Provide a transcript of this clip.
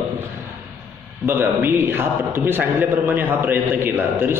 बघा, मी हा तुम्ही सांगितल्याप्रमाणे हा प्रयत्न केला तरी.